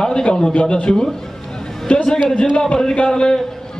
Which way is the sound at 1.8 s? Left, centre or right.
Left.